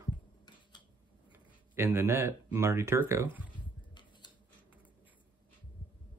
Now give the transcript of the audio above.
In the net, Marty Turco.